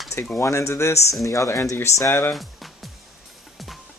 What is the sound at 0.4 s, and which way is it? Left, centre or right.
Speech, left.